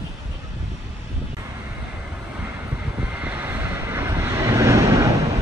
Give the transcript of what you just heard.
(no speech)